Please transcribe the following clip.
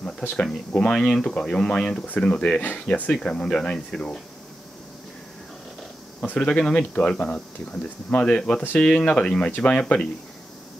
まあ、確かに5万円とか4万円とかするので安い買い物ではないんですけど、まあ、それだけのメリットはあるかなっていう感じですね。まあ、で、私の中で今一番やっぱり